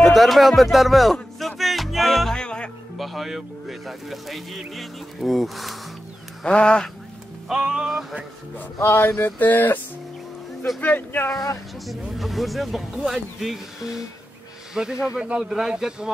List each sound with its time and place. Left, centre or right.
0.0 s speech: centre
1.1 s music: centre
3.0 s speech: centre
6.4 s speech: centre
7.4 s speech: centre
8.8 s male singing: left
10.8 s male singing: left
12.1 s speech: centre